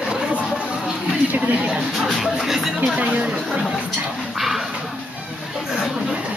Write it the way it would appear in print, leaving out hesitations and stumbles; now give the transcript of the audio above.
一曲だけ。携帯容量。